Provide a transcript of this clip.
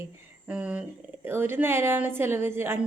ഒരു നേരമാണ് ചിലവ്.